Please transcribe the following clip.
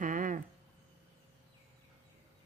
ค่ะ